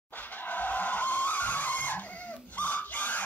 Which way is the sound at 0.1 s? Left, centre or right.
Left.